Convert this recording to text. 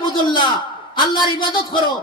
আল্লাহর ইবাদত করো।